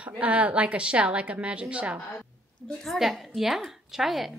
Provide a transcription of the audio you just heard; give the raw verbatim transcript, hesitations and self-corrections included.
Uh, like a shell, like a magic shell. That, yeah, try it.